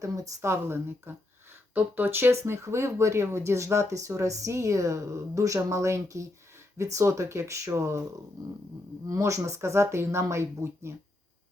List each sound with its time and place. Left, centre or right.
0.4 s a woman's voice: right
9.0 s speech: right